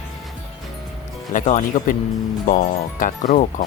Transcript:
แล้วก็อันนี้ก็เป็นบ่อกักโรคของ